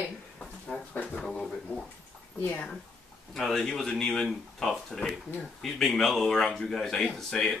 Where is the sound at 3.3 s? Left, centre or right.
Centre.